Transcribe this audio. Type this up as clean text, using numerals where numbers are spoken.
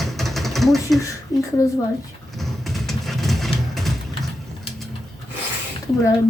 Musisz ich rozwalić. Dobra,